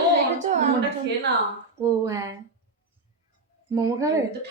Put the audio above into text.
মোমোটা খেয়ে নাও। ও হ্যাঁ, মোমো খাবে?